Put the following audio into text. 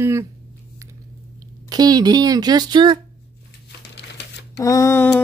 KD and Jester.